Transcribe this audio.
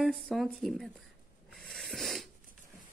سنتيمتر.